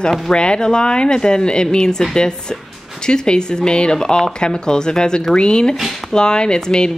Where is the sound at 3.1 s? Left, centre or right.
Left.